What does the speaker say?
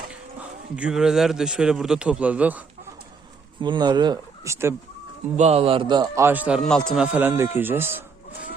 Gübreler de şöyle burada topladık. Bunları işte bağlarda ağaçların altına falan dökeceğiz.